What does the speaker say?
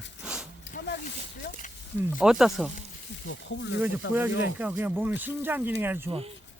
사마귀 죽도요? 어떠소? 이거 이제 보약이라니까 그냥 먹는 신장 기능이 아주 좋아.